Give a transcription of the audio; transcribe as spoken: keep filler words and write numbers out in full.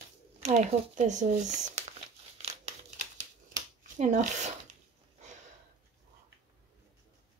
I hope this is enough.